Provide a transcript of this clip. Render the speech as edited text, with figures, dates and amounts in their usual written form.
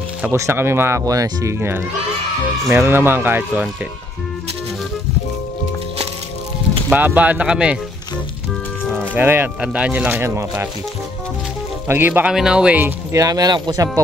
Tapos na kami makakuha ng signal. Meron naman kahit konti. Baba na kami. Pero yan, tandaan nyo lang yan mga papi. Mag-iba kami ng way. Hindi namin alam kung saan.